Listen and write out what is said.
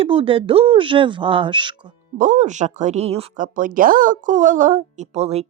Буде дуже важко. Божа корівка подякувала і полетіла.